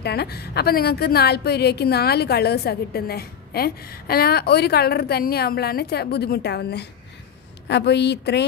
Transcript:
ആണ്. അപ്പോൾ നിങ്ങൾക്ക് 40 രൂപയ്ക്ക് 4 കളേഴ്സാണ് കിട്ടുന്നത്. അല്ല, ഒരു കളർ തന്നെ ആകുമ്പോഴാണ് ബുദ്ധിമുട്ടാവുന്നത്. അപ്പോൾ ഈ ഇത്രയും.